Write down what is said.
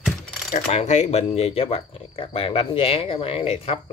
Các bạn thấy bình gì chứ các bạn đánh giá cái máy này thấp.